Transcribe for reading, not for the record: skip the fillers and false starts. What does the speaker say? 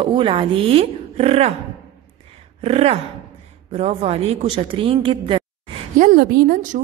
بقول عليه ر ر. برافو عليكم، شاطرين جدا. يلا بينا نشوف.